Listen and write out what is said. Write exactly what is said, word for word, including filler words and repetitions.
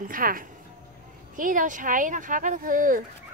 ค่ะ ที่เราใช้นะคะก็คือ